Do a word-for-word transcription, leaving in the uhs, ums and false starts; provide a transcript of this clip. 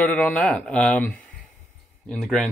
Started on that. Um, in the grand